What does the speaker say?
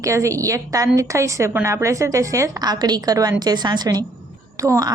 કે હજી એક તારની થઈ છે, પણ આપણે છે તે સહેજ આકડી કરવાની છે સાસણી. તો.